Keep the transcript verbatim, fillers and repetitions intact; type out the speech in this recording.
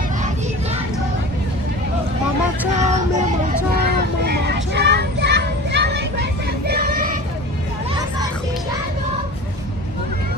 Mama ciao, mama ciao, mama ciao.